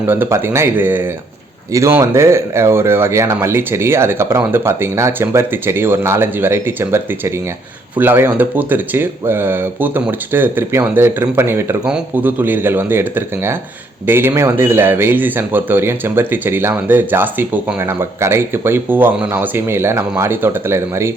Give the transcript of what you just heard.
And வந்து பார்த்திங்கன்னா இதுவும் வந்து ஒரு வகையான மல்லி செடி. அதுக்கப்புறம் வந்து பார்த்திங்கன்னா செம்பருத்தி செடி, ஒரு 4-5 வெரைட்டி செம்பருத்தி செடிங்க. ஃபுல்லாகவே வந்து பூத்துருச்சு. பூத்து முடிச்சுட்டு திருப்பியும் வந்து ட்ரிம் பண்ணி விட்டுருக்கோம். புது துளிர்கள் வந்து எடுத்திருக்குங்க. டெய்லியுமே வந்து இதில் வெயில் சீசன் பொறுத்த வரையும் செம்பருத்தி செடிலாம் வந்து ஜாஸ்தி பூக்குங்க. நம்ம கடைக்கு போய் பூ வாங்கணும்னு அவசியமே இல்லை. நம்ம மாடி தோட்டத்தில் இது மாதிரி.